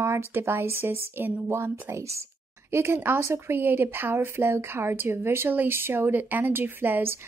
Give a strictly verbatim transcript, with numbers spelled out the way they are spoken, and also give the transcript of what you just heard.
Smart devices in one place. You can also create a power flow card to visually show the energy flows.